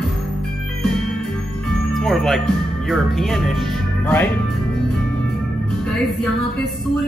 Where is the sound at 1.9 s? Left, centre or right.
Centre.